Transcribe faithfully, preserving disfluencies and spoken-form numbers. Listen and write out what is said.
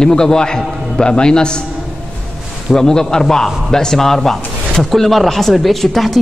لموجب واحد يبقى minus، يبقى موجب أربعة، بقسم على أربعة. ففي كل مرة حسب البي اتش بتاعتي.